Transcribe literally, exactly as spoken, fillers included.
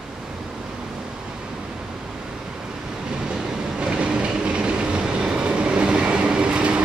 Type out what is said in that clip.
(no speech)